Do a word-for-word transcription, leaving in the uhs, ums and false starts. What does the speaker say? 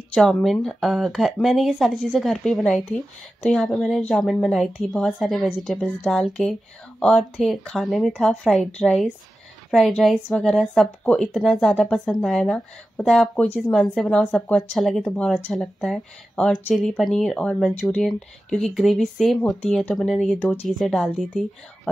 Chowmein घर मैंने ये सारी चीज़ें घर पे ही बनाई थी। तो यहाँ पे मैंने चाउमीन बनाई थी बहुत सारे वेजिटेबल्स डाल के, और थे खाने में था fried rice. Fried rice वगैरह सबको इतना ज़्यादा पसंद आया ना, होता है आप कोई चीज़ मन से बनाओ सबको अच्छा लगे तो बहुत अच्छा लगता है। और चिली पनीर और मंचूरियन, क्योंकि ग्रेवी सेम होती है तो मैंने ये दो चीज़ें डाल दी थी। और।